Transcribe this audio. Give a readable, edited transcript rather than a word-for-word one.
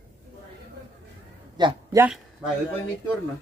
Ya. Ya. Vaya, hoy voy mi turno.